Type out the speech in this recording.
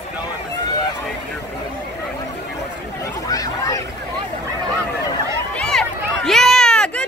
Know if it's the last age group, and then he wants to the rest of them. Yeah, good.